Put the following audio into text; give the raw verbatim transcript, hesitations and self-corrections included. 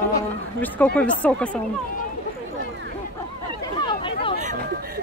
Вижте колко е висока само.